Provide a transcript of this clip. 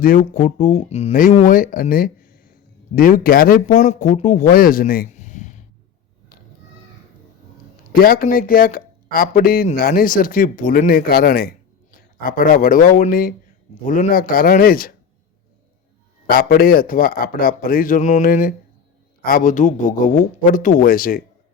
દેવ ખોટું નહીં હોય અને દેવ ક્યારેય પણ ખોટું હોય જ નહીં. ક્યાંક ને ક્યાંક આપણી નાની સરખી ભૂલને કારણે, આપણા વડવાઓની ભૂલના કારણે જ આપણે અથવા આપણા પરિજનોને આ બધું ભોગવવું પડતું હોય છે.